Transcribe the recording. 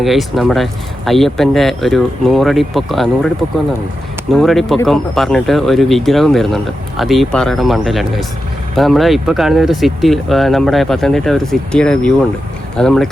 Guys, നമ്മുടെ അയ്യപ്പന്റെ ഒരു 100 അടി പൊക്കം, 100 അടി പൊക്കം എന്ന് പറഞ്ഞു, 100 അടി പൊക്കം പറഞ്ഞിട്ട് ഒരു വിഗ്രഹം വരുന്നുണ്ട്. അത് ഈ പാറയുടെ മണ്ടയിലാണ് ഗൈസ്. അപ്പോൾ നമ്മൾ ഇപ്പോൾ കാണുന്ന ഒരു സിറ്റി, നമ്മുടെ പത്തനംതിട്ട ഒരു സിറ്റിയുടെ വ്യൂ ഉണ്ട്. അത് നമ്മൾ